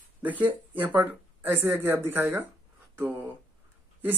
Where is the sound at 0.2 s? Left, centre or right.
Right.